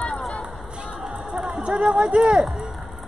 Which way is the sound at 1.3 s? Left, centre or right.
Right.